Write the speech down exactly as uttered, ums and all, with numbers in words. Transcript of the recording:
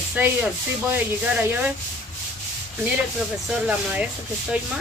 Seis, así voy a llegar allá, ¿ve? Mire, profesor, la maestra que estoy mal.